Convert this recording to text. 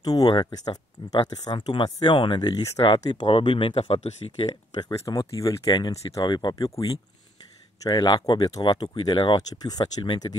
Questa in parte frantumazione degli strati probabilmente ha fatto sì che per questo motivo il canyon si trovi proprio qui, cioè l'acqua abbia trovato qui delle rocce più facilmente